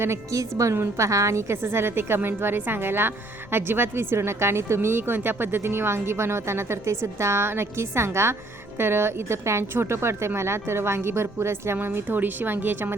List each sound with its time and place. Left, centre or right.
0.0 s a woman's voice: right
12.0 s a woman's voice: right